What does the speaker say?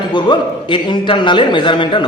কি করবো, এর ইন্টারনালের মেজারমেন্টটা।